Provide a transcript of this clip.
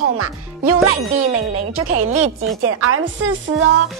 码 ULIKED00就可以立即减 RM40哦。